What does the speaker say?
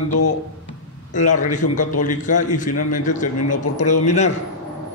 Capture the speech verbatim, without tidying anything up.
La religión católica y finalmente terminó por predominar.